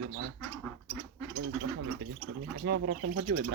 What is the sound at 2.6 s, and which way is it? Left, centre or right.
Speech, right.